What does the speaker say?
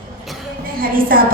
Harisabha.